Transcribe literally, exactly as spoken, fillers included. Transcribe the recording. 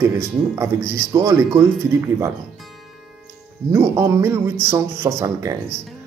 Intéresse nous avec l'histoire l'école Philippe Rivalland. Nous, en mille huit cent soixante-quinze.